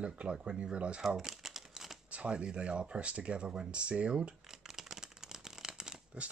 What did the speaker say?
Look like when you realise how tightly they are pressed together when sealed. Let's